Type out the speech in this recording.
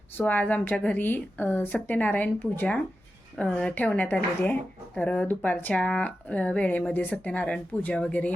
So आज आमच्या घरी सत्यनारायण पूजा ठेवण्यात आलेली आहे. तर दुपारच्या वेळेमध्ये सत्यनारायण पूजा वगैरे.